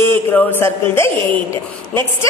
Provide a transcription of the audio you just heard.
Circle the 8. Next.